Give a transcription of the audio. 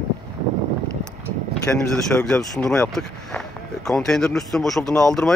Kendimize de şöyle güzel bir sundurma yaptık. Konteynerin üstünün boş olduğunu aldırmayın.